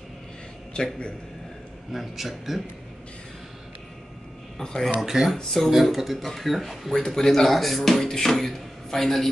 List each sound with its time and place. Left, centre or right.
0.8 s a man's voice: left
1.9 s speech: centre
4.6 s speech: centre
5.0 s speech: centre
5.4 s speech: centre
5.7 s speech: centre
6.9 s speech: centre